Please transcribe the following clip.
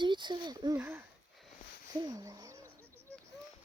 Звідси видно. Ага. Село, наверно.